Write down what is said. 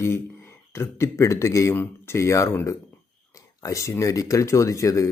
തൃപ്തിപ്പെടുത്തുകയും ചെയ്യാറുണ്ട്. അശ്വിൻ ഒരിക്കൽ ചോദിച്ചത്.